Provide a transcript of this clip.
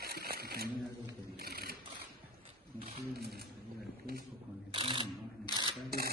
Y también algo que digo yo. Ungirme la salud del cuerpo con el no es necesario.